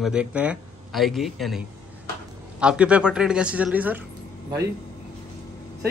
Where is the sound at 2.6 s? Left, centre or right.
Centre.